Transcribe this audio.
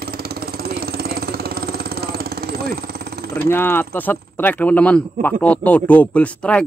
Wih, ternyata strike teman-teman. Pak Toto double strike.